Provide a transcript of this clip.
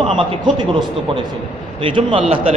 আমাকে ক্ষতিগ্রস্ত করে ফেলে। তো এই জন্য আল্লাহ তাআলা।